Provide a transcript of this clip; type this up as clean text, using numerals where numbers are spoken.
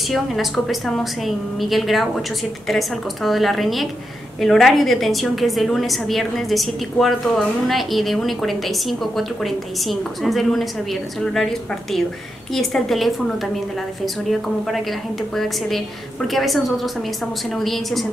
En ASCOP estamos en Miguel Grau 873, al costado de la RENIEC. El horario de atención que es de lunes a viernes de 7:15 a 1 y de 1:45 a 4:45. O sea, es de lunes a viernes, el horario es partido. Y está el teléfono también de la Defensoría como para que la gente pueda acceder, porque a veces nosotros también estamos en audiencias.